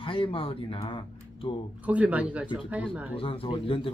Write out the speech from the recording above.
하회마을이나 또 거길 많이 가죠. 그렇죠. 하회마을. 네. 도산서원 이런 데.